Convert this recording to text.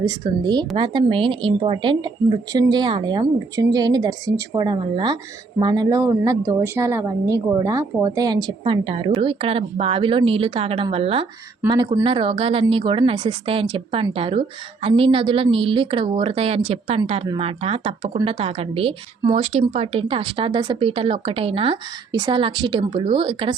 లభిస్తుంది. తర్వాత main important మృత్యుంజయ ఆలయం. మృత్యుంజయని దర్శించుకోవడం వల్ల మనలో ఉన్న దోషాలు అవన్నీ కూడా పోతాయి అని చెప్పి అంటారు. ఇక్కడ బావిలో నీళ్లు తాగడం వల్ల మనకున్న రోగాలన్నీ కూడా నశిస్తాయని చెప్పి అంటారు. అన్ని నదుల నీళ్లు ఇక్కడ ఊరుతాయి అని చెప్పి అంటారనమాట. తప్పకుండా తాగండి. మోస్ట్ ఇంపార్టెంట్ అష్టాదశ పీఠాల్లో ఒక్కటైన విశాలాక్షి టెంపుల్. ఇక్కడ.